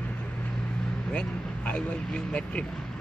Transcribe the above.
When I was doing matric,